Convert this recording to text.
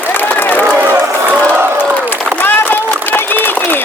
Слава Україні!